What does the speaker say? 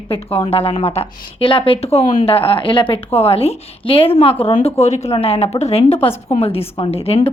పెట్టుకో ఉండాలన్నమాట. ఇలా పెట్టుకోవాలి. లేదు మాకు 2 కోరికలు ఉన్నాయన్నప్పుడు 2 పసుపు కొమ్ములు తీసుకోండి. 2.